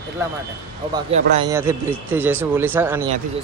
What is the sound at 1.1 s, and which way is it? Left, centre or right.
Speech, right.